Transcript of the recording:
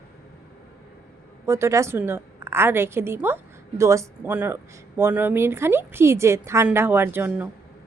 কতটা সুন্দর। আর রেখে দিব 10-15 মিনিটখানি ফ্রিজে ঠান্ডা হওয়ার জন্য।